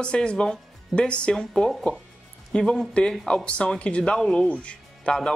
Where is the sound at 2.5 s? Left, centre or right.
Centre.